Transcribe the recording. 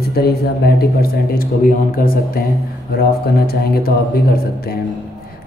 इसी तरीके से आप बैटरी परसेंटेज को भी ऑन कर सकते हैं और ऑफ़ करना चाहेंगे तो ऑफ भी कर सकते हैं।